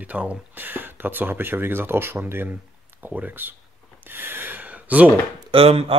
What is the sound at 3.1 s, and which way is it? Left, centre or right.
Speech, right.